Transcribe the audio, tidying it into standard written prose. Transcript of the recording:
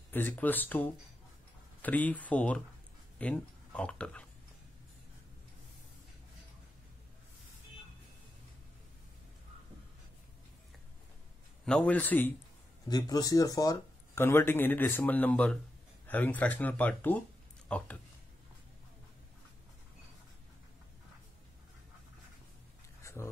is equals to 3 4 in octal. Now we'll see the procedure for converting any decimal number having fractional part to octal. So